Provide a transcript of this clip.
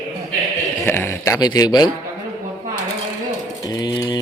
จับให้ถืกเบิ่ง เอ